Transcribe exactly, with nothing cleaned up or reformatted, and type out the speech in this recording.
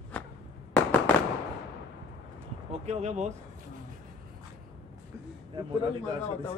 Okay हो गया boss.